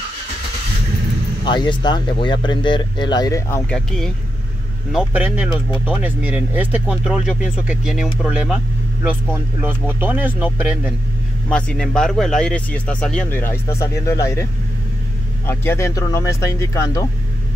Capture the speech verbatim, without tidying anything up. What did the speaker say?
Ahí está, le voy a prender el aire, aunque aquí no prenden los botones. Miren, este control yo pienso que tiene un problema. Los, con, los botones no prenden, mas sin embargo el aire sí está saliendo. Mira, ahí está saliendo el aire. Aquí adentro no me está indicando.